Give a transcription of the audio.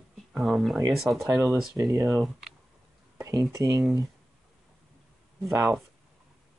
I guess I'll title this video Painting Valve.